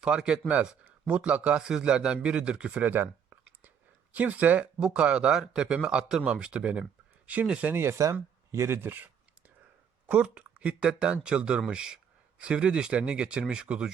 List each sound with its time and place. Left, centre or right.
0.0 s a man's voice: centre
2.9 s a sound: right
4.1 s a man's voice: right
7.6 s speech: right
7.9 s speech: right
10.1 s a man's voice: centre